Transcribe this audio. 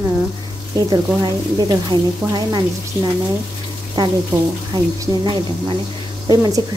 आङो बेदरखौहाय, बेदर हायनायखौहाय मानजिफिननानै दालिखौ हायफिननो नागिरदों। माने बै मोनसे।